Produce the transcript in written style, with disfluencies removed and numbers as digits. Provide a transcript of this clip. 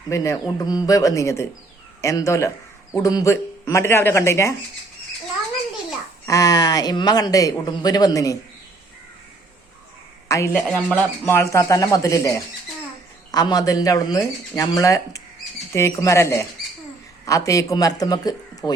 പിന്നെ ഉടുമ്പ് വന്നിനത്. എന്തോല്ലോ ഉടുമ്പ്. ഉമ്മ രാവിലെ കണ്ടിനെ? ആ, ഇമ്മ കണ്ടേ ഉടുമ്പിന് വന്നിനി. അതിൽ നമ്മളെ മാൾത്താത്താന്റെ മതിലില്ലേ, ആ മതിലിന്റെ അവിടുന്ന് നമ്മളെ തേക്കുമരല്ലേ, ആ തേക്കുമരത്തുമ്മക്ക് പോയി.